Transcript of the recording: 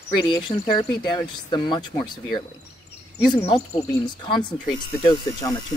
Radiation therapy damages them much more severely. Using multiple beams concentrates the dosage on the tumor.